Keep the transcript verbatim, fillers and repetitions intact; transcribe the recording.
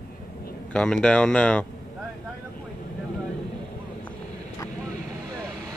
Coming down now.